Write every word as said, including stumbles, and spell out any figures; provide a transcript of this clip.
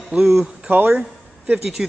Blue color, fifty-two.